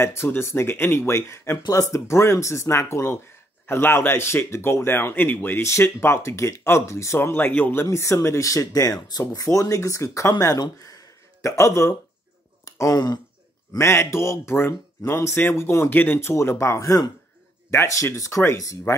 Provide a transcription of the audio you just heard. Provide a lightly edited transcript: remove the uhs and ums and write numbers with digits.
To this nigga anyway. And plus the Brimz is not gonna allow that shit to go down anyway. This shit about to get ugly. So I'm like, yo, let me simmer this shit down. So before niggas could come at him, the other Mad Dog Brim, you know what I'm saying? We gonna get into it about him. That shit is crazy, right?